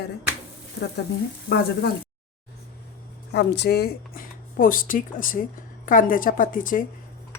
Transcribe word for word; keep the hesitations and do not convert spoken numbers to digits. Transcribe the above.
तर आता मी भाजत घालते. आमचे पौष्टिक असे कांद्याच्या पातीचे.